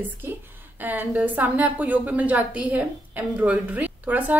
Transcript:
इसकी। एंड सामने आपको योक पे मिल जाती है एम्ब्रॉयडरी, थोड़ा सा।